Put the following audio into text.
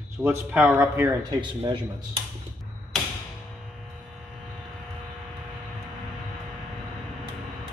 So let's power up here and take some measurements.